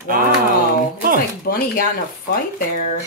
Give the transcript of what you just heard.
Wow. Looks like Bunny got in a fight there.